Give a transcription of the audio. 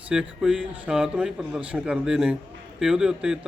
سکھ کوئی شانتمئی پردرشن کردے نیں تے اوہدے اتے۔